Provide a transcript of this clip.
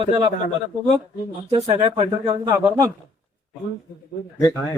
बद्दल आपल्या मनपूर्वक आमच्या सगळ्या फलटणकरांचा आभार मानतो.